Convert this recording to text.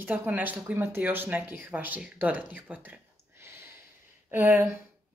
I tako nešto, ako imate još nekih vaših dodatnih potreba.